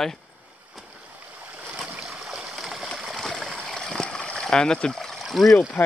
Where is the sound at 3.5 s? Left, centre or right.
Centre.